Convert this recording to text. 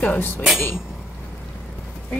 Go, sweetie.